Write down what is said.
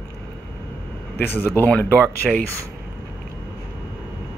This is a glow-in-the-dark chase.